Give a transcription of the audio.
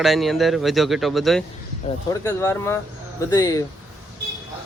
લાકડાની અંદર વધ્યો ઘટો બધોય અને થોડીક જ વારમાં બધી.